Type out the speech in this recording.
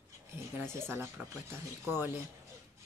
Gracias a las propuestas del cole.